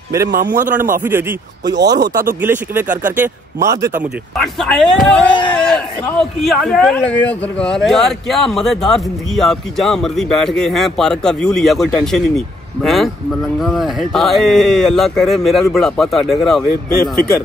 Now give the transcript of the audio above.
मेरे मामू हैं तो उन्होंने माफी दे दी, कोई और होता तो गिले शिकवे कर करके मार देता मुझे। सुनाओ की हाल है? लगे सरकार। यार क्या मजेदार जिंदगी आपकी, जहां मर्जी बैठ गए हैं, पार्क का व्यू लिया, कोई टेंशन ही नहीं है। मलंगा है। आए अल्लाह करे मेरा भी बुढ़ापा ਤੁਹਾਡੇ ਘਰ ਆਵੇ, बेफिक्र।